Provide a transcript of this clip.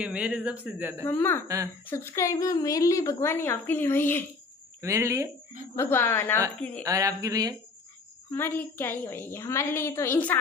मेरे सबसे ज्यादा। मम्मा। हाँ। सब्सक्राइबर मेरे लिए भगवान ही, आपके लिए वही है। मेरे लिए भगवान, आपके लिए। और आपके लिए? हमारे लिए क्या ही होएगी, हमारे लिए तो इंसान।